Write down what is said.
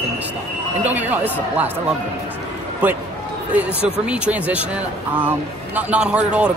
this stuff. And don't get me wrong, this is a blast. I love doing this. But so for me, transitioning, not hard at all to